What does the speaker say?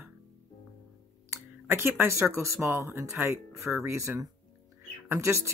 I keep my circle small and tight for a reason. I'm just